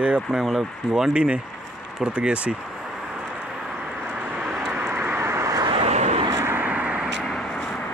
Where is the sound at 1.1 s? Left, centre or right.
Centre.